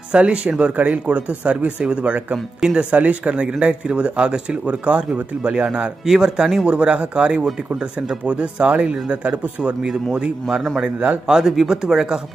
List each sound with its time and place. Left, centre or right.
0.1 s speech: right
2.9 s speech: right
6.7 s speech: right